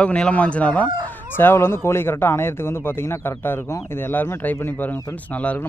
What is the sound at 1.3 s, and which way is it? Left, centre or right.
Speech, left.